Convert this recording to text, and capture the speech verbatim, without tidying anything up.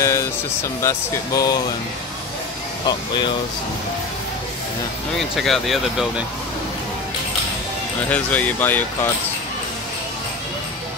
There's just some basketball and Hot Wheels. And, yeah, we can check out the other building. Well, here's where you buy your cards.